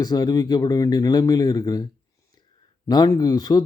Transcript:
அறிவிக்கப்பட வேண்டிய நிலைமையில் இருக்கிறேன். 4.